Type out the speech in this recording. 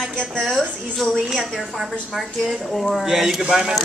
Get those easily at their farmer's market or... Yeah, you can buy them at